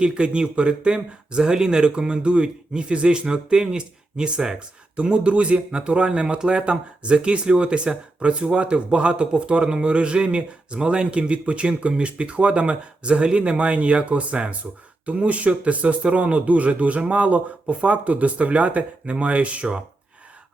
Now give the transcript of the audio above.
Кілька днів перед тим взагалі не рекомендують ні фізичну активність, ні секс. Тому, друзі, натуральним атлетам закислюватися, працювати в багатоповторному режимі з маленьким відпочинком між підходами взагалі немає ніякого сенсу, тому що тестостерону дуже-дуже мало, по факту доставляти немає що.